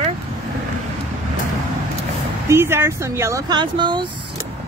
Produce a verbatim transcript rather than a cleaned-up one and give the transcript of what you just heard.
These are some yellow cosmos.